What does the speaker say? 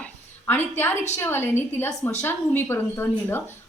आणि त्या रिक्षावाल्याने तिला स्मशानभूमीपर्यंत नेलं.